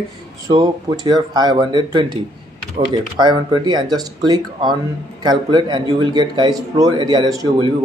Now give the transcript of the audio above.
So put here 520. Okay, 520, and just click on calculate, and you will get guys floor area ratio will be.